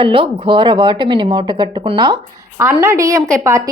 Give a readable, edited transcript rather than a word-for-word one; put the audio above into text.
ఘోర ఓటమిని మూటగట్టుకున్న అన్నా డీఎంకే పార్టీ.